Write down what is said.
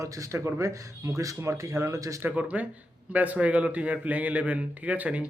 চেষ্টা করবে, মুকেশ কুমারকে খেলানোর চেষ্টা করবে, ব্যাস হয়ে গেল টিমের প্লেইং 11, ঠিক আছে। আর।